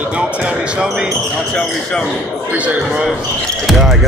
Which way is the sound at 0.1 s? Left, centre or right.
Right.